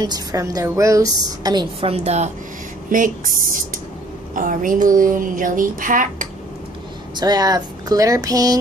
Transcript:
From the rose, I mean from the mixed Rainbow Loom jelly pack. So I have glitter pink.